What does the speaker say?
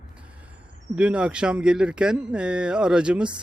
Dün akşam gelirken aracımız